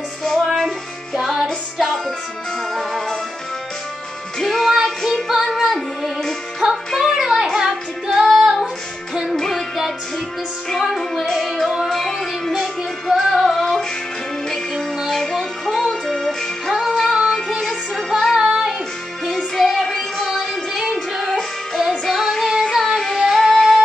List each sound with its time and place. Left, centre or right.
0.2 s music: centre
0.7 s music: centre
4.4 s music: centre
6.9 s child singing: centre
9.1 s music: centre
9.4 s music: centre
10.8 s music: centre
15.0 s music: centre
18.3 s music: centre
19.3 s music: centre